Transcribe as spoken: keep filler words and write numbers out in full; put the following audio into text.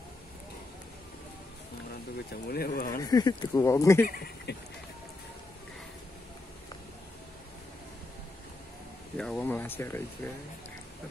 Orang tuku jamune apaan? Tuku wonge. Ya Allah, melas ya iki.